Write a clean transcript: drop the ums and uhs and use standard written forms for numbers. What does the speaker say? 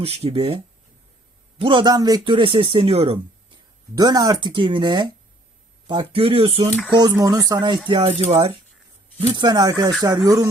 Gibi. Buradan Vektor'e sesleniyorum. Dön artık evine. Bak görüyorsun, Kozmo'nun sana ihtiyacı var. Lütfen arkadaşlar yorum.